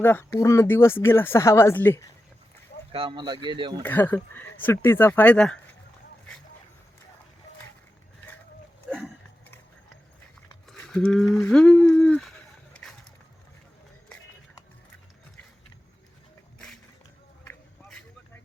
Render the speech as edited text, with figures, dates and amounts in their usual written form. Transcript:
बघा, पूर्ण दिवस गेला, 6 वाजले. कामाला गेले म्हणून. सुट्टीचा फायदा. हम्म.